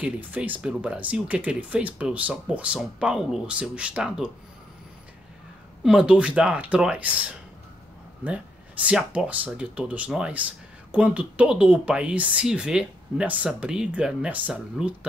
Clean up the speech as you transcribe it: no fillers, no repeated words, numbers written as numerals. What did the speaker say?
Que ele fez pelo Brasil, o que que ele fez por São Paulo, o seu estado? Uma dúvida atroz, né? Se apossa de todos nós, quando todo o país se vê nessa briga, nessa luta.